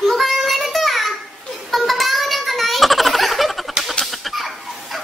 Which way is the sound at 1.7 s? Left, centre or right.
Centre.